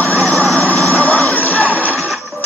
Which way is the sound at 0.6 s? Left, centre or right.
Left.